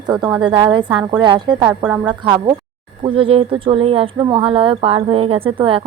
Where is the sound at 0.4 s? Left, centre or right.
Centre.